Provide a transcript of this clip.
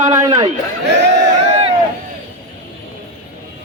বানায় নাই।